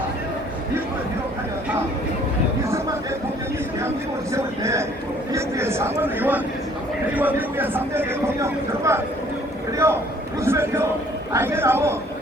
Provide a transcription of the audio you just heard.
미국을 비롯하여 다 이승만 대통령이 대한민국을 세울 때 미국의 상원의원, 그리고 미국의 3대 대통령 트루만, 그리고 루스벨트, 아이젠하워.